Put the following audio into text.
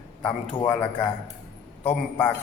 ตำถั่ว แล้วก็ต้มปลา